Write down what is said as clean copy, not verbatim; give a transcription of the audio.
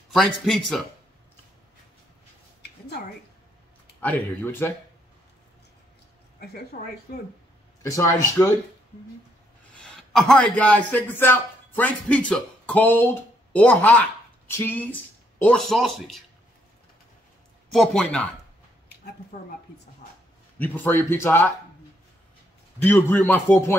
Frank's Pizza. It's all right. I didn't hear you. What'd you say? I said it's all right. It's good. It's all right. It's good? Mm-hmm. All right, guys. Check this out. Frank's Pizza, cold or hot, cheese or sausage. 4.9. I prefer my pizza hot. You prefer your pizza hot? Mm-hmm. Do you agree with my 4.9?